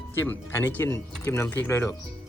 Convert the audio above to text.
จิ้ม อันนี้จิ้มน้ำพริกด้วยลูก